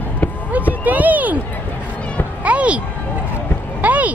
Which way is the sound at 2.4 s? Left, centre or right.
Right.